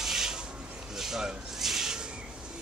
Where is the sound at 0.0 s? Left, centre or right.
Centre.